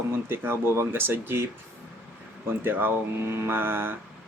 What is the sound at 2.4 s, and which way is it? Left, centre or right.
A man's voice, right.